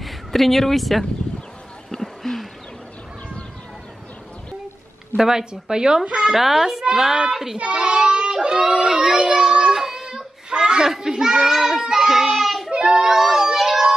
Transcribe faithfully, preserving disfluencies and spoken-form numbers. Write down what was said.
Тренируйся. Давайте, поем. Раз, два, три. To you. Happy birthday to you.